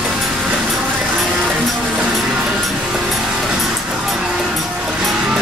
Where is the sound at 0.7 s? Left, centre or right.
Centre.